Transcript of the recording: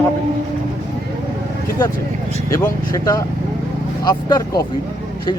হবে, ঠিক আছে, এবং সেটা আফটার কোভিড সেই।